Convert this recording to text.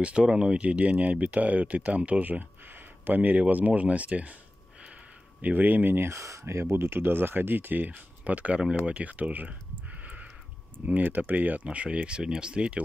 Сторону идти, где они обитают, и там тоже по мере возможности и времени я буду туда заходить и подкармливать их тоже. Мне это приятно, что я их сегодня встретил.